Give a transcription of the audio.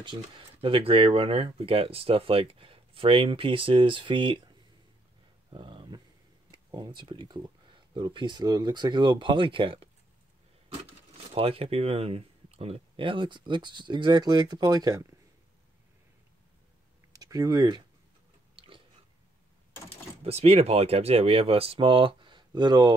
Another gray runner. We got stuff like frame pieces, feet. Oh, that's a pretty cool little piece. It looks like a little polycap. Polycap even on the, yeah, it looks exactly like the polycap. It's pretty weird. But speaking of polycaps, yeah, we have a small little